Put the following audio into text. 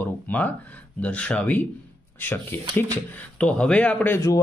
સ્વરૂપમાં દર્શાવી શકીએ. ઠીક છે, તો હવે આપણે જોવા.